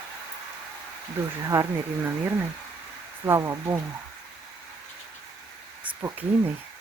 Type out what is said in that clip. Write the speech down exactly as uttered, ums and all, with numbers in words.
Дуже гарний, рівномірний. Слава Богу. Спокійний.